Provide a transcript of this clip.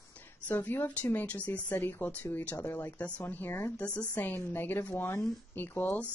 So if you have two matrices set equal to each other like this one here, this is saying -1 equals